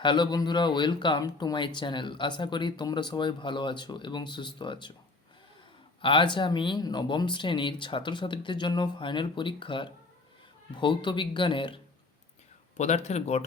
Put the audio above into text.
Hello বন্ধুরা, welcome to my channel. আশা করি তোমরা সবাই ভালো আছো এবং সুস্থ আছো। আজ আমি নবম শ্রেণীর ছাত্রছাত্রীদের জন্য ফাইনাল পরীক্ষার ভৌত বিজ্ঞানের পদার্থের গঠন।